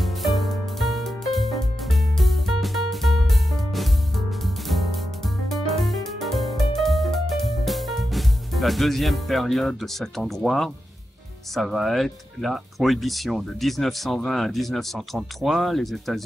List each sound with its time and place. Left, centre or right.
0.0 s music: centre
11.5 s speech: centre